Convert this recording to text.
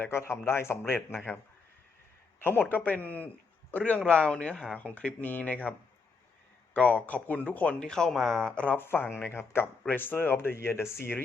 และก็ทำได้สำเร็จนะครับ ทั้งหมดก็เป็นเรื่องราวเนื้อหาของคลิปนี้นะครับ ก็ขอบคุณทุกคนที่เข้ามารับฟังนะครับกับ Wrestler of the Year The Series.